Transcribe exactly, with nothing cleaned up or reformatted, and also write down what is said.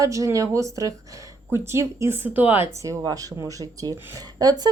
Гострих кутів і ситуацій у вашому житті. Це